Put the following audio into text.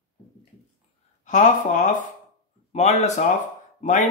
Half of modulus of minus.